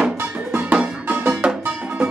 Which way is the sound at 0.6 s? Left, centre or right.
Right.